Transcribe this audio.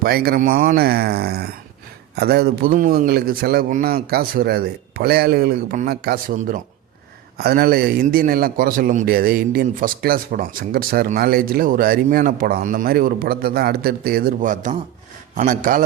பயங்கரமான, அதாவது புதுமுகங்களுக்கு செலவு பண்ணால் காசு வராது, பழைய ஆளுகளுக்கு பண்ணால் காசு வந்துடும். அதனால் இந்தியன் எல்லாம் குறை சொல்ல முடியாது. Indian first class படம், சங்கர் சார் நாலேஜில் ஒரு அருமையான படம். அந்த மாதிரி ஒரு படத்தை தான் அடுத்தடுத்து எதிர்பார்த்தோம். ஆனால் கால.